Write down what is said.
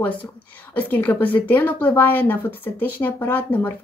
Посухи, оскільки позитивно впливає на фотосинтетичний апарат, на